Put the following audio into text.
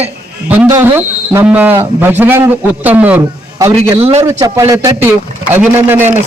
ಬಂದವರು ನಮ್ಮ ಬಜರಂಗ್ ಉತ್ತಮ್ ಅವರು. ಅವರಿಗೆಲ್ಲರೂ ಚಪ್ಪಾಳೆ ತಟ್ಟಿ ಅಭಿನಂದನೆಯನ್ನು.